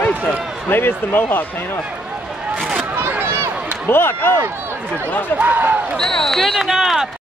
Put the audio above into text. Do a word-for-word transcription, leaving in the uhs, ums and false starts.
So maybe it's the mohawk paying off. Block! Oh, that was a good block. Good enough.